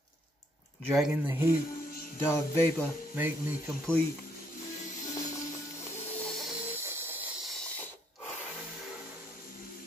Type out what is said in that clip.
Dragging the heat, dog vapor, make me complete.